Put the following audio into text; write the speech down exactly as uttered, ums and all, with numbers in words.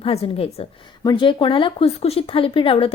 भाजून घ्यायचं. म्हणजे कोणाला खुसखुशीत थालीपीठ आवडत.